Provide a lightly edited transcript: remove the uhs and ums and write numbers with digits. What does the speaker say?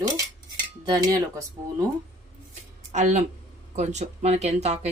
ధనియాలు ఒక స్పూను, అల్లం కొంచెం మనకి ఎంత ఆకు.